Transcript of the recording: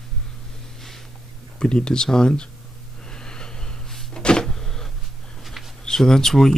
Bittydesigns. So that's what